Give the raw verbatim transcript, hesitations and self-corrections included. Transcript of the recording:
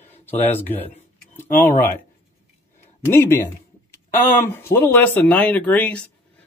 So that is good. All right. Knee bend. Um, a little less than ninety degrees.